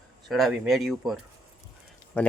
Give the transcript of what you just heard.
ચડાવી મેળી ઉપર. અને.